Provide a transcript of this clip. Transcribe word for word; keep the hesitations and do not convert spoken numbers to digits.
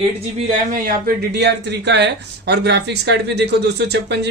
Eight G B RAM है यहाँ पे, D D R three का है। और ग्राफिक्स कार्ड भी देखो दो सौ छप्पन।